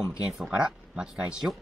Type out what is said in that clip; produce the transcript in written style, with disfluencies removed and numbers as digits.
ーム県層から巻き返しを。